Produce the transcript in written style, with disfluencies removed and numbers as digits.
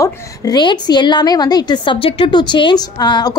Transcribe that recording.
Rates எல்லாமே வந்து it is subject to change.